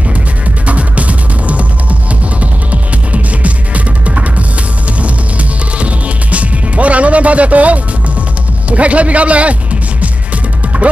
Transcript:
Bo rano dam pha de tong. Mkhai khlai bi gab le.